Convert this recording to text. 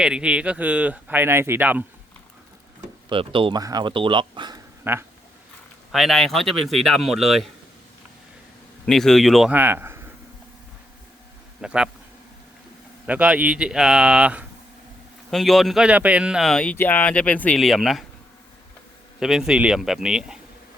ตอีกทีก็คือภายในสีดำ เปิดประตูมาเอาประตูล็อกนะ ภายในเขาจะเป็นสีดำหมดเลย นี่คือยูโร5นะครับ แล้วก็ เครื่องยนต์ก็จะเป็นEGR จะเป็นสี่เหลี่ยมนะ จะเป็นสี่เหลี่ยมแบบนี้